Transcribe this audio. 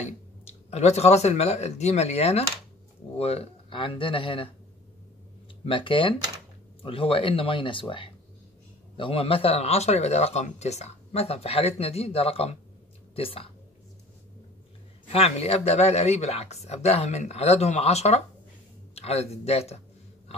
دلوقتي خلاص الملف دي مليانة، وعندنا هنا مكان اللي هو n minus 1. لو هما مثلا 10 يبقى ده رقم 9 مثلا، في حالتنا دي ده رقم 9. هعمل إيه؟ أبدأ بقى ال array بالعكس، أبدأها من عددهم 10، عدد ال data.